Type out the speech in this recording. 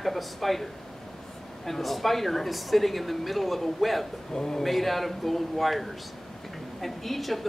Of a spider. And the spider is sitting in the middle of a web made out of gold wires. And each of the